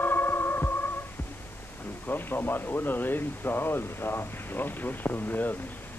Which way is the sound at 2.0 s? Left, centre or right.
Left.